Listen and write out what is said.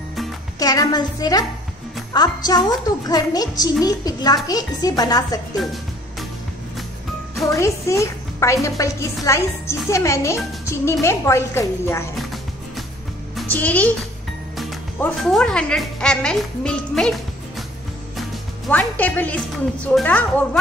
Caramel syrup, आप चाहो तो घर में चीनी पिघला के इसे बना सकते हो। थोड़े से पाइनएप्पल की स्लाइस जिसे मैंने चीनी में बॉईल कर लिया है, चेरी और 400 ml milk made, 1 tablespoon soda और